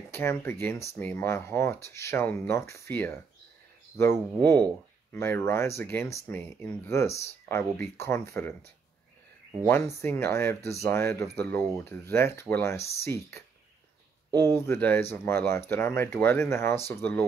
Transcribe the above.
Camp against me, my heart shall not fear. Though war may rise against me, in this I will be confident. One thing I have desired of the Lord, that will I seek all the days of my life, that I may dwell in the house of the Lord.